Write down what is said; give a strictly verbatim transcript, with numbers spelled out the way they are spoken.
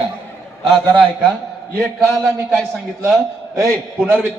हा, जरा ऐका. एकाला मी काय सांगितलं, ए पुनर्वित्त.